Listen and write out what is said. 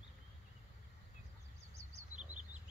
(no speech)